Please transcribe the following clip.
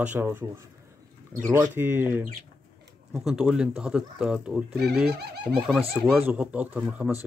10 عشوش. دلوقتي ممكن تقول لي انت حاطط، قلت لي ليه هم 5 جواز وحط أكتر من 5.